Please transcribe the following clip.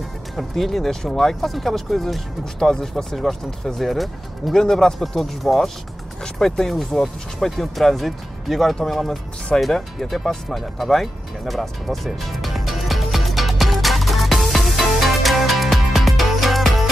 Partilhem, deixem um like, façam aquelas coisas gostosas que vocês gostam de fazer. Um grande abraço para todos vós. Respeitem os outros, respeitem o trânsito e agora tomem lá uma terceira e até para a semana, está bem? Um grande abraço para vocês.